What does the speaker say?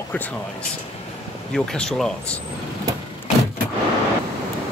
Democratise the orchestral arts.